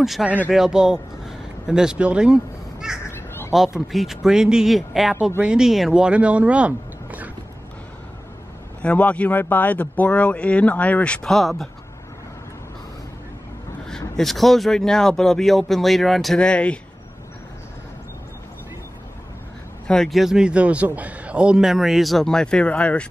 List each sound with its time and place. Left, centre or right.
0.0 s a man's voice: centre
3.1 s crow: left
3.5 s a man's voice: centre
8.8 s speech: centre
11.2 s a man's voice: centre
13.8 s a man's voice: centre
16.3 s speech: centre
19.9 s a man's voice: centre